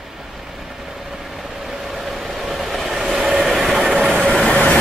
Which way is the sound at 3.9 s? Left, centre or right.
Centre.